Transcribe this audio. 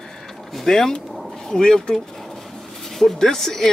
Then we have to put this